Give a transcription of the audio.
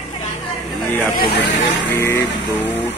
ये आपको मिलेगा 1 2।